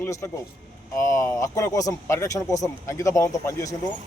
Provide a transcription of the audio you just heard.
జర్నలిస్టులకు హక్కుల కోసం, పరిరక్షణ కోసం అంకిత భావంతో పనిచేసిండ్రు.